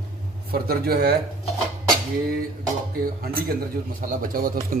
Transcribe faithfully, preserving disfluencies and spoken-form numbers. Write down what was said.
Further जो है ये जो आपके हांडी के अंदर जो मसाला बचा हुआ था उसको।